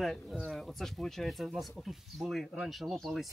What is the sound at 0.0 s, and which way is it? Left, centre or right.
Speech, centre.